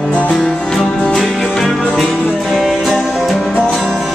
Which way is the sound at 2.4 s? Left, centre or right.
Centre.